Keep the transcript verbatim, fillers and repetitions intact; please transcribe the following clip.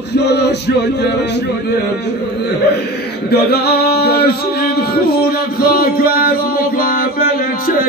جلوشو گرفته. داداش این خون خاک از مقابل.